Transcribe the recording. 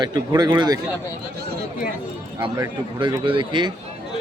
একটু ঘুরে ঘুরে দেখি, আমরা একটু ঘুরে ঘুরে দেখি।